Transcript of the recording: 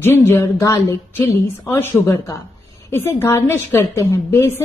Ginger, garlic, chillies और sugar का। इसे गार्निश करते हैं बेसिल।